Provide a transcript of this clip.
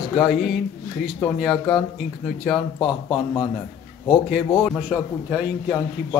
Ազգային քրիստոնեական ինքնության պահպանմանը, հոգևոր մշակութային կյանքի։